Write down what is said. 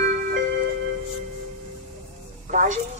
Vážení.